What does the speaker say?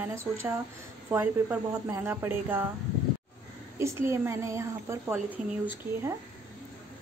मैंने सोचा foil paper बहुत महंगा पड़ेगा, इसलिए मैंने यहाँ पर पॉलीथीन यूज़ की है।